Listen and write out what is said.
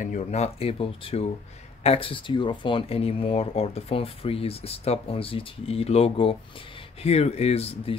And you're not able to access to your phone anymore, or the phone freeze, stop on ZTE logo, here is the